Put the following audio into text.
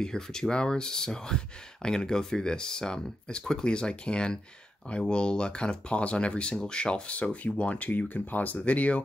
Be here for 2 hours, so I'm going to go through this as quickly as I can. I will kind of pause on every single shelf, so if you want to, you can pause the video.